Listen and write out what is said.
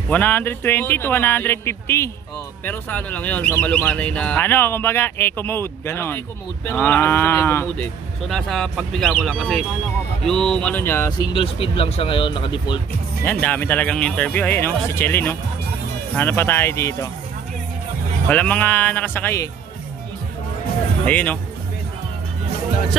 120 to 150. Oh, pero sa ano lang yon, sa malumanay na Ano, kumbaga eco mode, ganon. Eco mode, pero wala kasi sa eco mode eh. So nasa pagpiga mo lang kasi yung ano niya, single speed lang siya ngayon, naka-default. Yan, dami talagang interview. Ayun, no, si Chelly, no. Ano pa tayo dito? Walang mga nakasakay eh. Ayun, no.